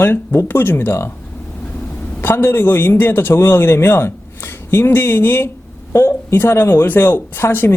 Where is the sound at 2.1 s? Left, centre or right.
Left.